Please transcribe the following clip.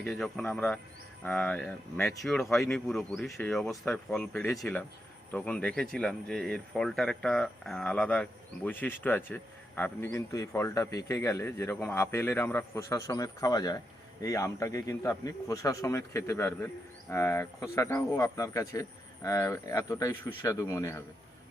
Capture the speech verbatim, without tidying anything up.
যখন আমরা ম্যাচিওর হয়নি পুরোপুরি, সেই অবস্থায় ফল পেড়েছিলাম, তখন দেখেছিলাম যে এর ফলটার একটা আলাদা বৈশিষ্ট্য আছে। আপনি কিন্তু এই ফলটা পেকে গেলে যেরকম আপেলের আমরা খোসা সমেত খাওয়া যায়, এই আমটাকে কিন্তু আপনি খোসা সমেত খেতে পারবেন। খোসাটাও আপনার কাছে এতটাই সুস্বাদু মনে হবে।